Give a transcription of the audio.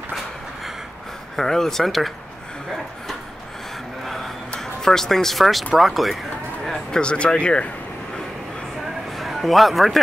All right, let's enter. Okay. First things first, broccoli. Yeah. Because it's right here. What? Right there.